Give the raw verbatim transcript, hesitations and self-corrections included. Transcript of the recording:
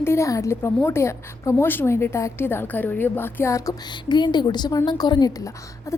ടീയുടെ ആഡിൽ promote ചെയ്യാൻ പ്രൊമോഷന് വേണ്ടിയിട്ട് act ചെയ്ത ആൾക്കാർ ഒഴികെ ബാക്കി ആർക്കും ഗ്രീൻ ടീ കുടിച്ച് വണ്ണം കുറഞ്ഞിട്ടില്ല. അത്.